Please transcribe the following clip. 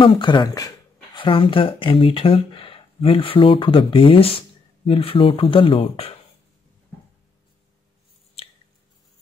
Current from the emitter will flow to the base, will flow to the load.